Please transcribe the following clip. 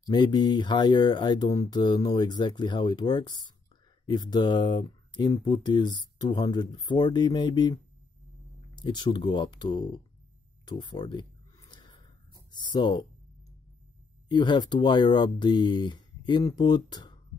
Maybe higher, I don't know exactly how it works. If the input is 240 maybe, it should go up to 240. So you have to wire up the input.